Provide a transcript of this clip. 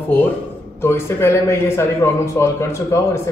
4। तो इससे पहले मैं ये सारी प्रॉब्लम सॉल्व कर चुका हूँ और इससे।